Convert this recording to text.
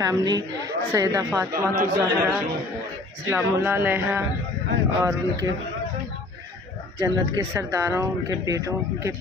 Family Syeda Fatima Zahra सलामुल्लाह अलैहा और उनके जन्नत के सरदारों, उनके बेटों, उनके।